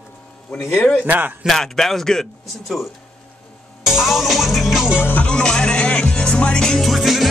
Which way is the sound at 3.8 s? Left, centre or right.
Centre.